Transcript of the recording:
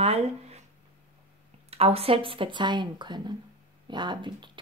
Auch selbst verzeihen können. Ja,